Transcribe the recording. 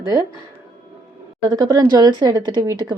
அதுக்கப்புறம் ஜுவல்ஸ் எடுத்துகிட்டு வீட்டுக்கு.